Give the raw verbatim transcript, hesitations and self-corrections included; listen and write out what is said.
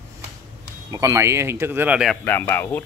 Một con máy hình thức rất là đẹp, đảm bảo hút.